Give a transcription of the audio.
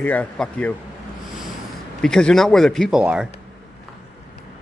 Here, fuck you. Because you're not where the people are.